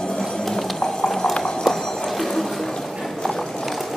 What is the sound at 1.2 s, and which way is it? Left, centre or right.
Clip-clop, left.